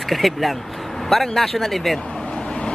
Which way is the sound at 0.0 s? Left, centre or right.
Centre.